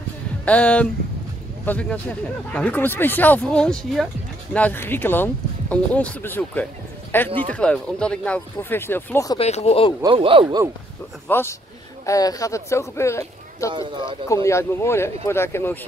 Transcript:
Wat wil ik nou zeggen? Nou, nu komt het speciaal voor ons hier naar Griekenland om ons te bezoeken. Echt niet te geloven, omdat ik nou professioneel vlogger ben geworden. Oh, wow, wow, wow. Was. Gaat het zo gebeuren? Dat komt niet uit mijn woorden. Ik word daar emotioneel.